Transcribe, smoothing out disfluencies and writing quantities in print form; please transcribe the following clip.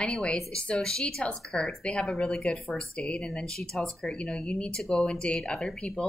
Anyways, so she tells Kurt, they have a really good first date, and then she tells Kurt, you know, you need to go and date other people.